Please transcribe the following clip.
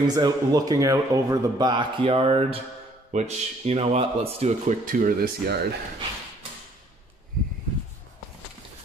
Out looking out over the backyard, which, you know what, let's do a quick tour of this yard.